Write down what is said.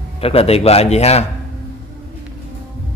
Rất là tuyệt vời anh chị ha.